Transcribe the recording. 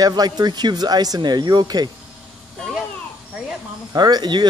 Have like 3 cubes of ice in there. You okay? Hurry up. Hurry up, Mama. Hurry. You.